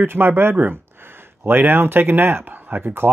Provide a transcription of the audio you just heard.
Here to my bedroom, lay down, take a nap. I could climb.